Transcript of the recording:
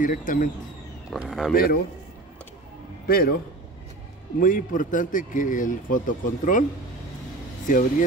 Directamente. Ah, mira. Pero, muy importante que el fotocontrol se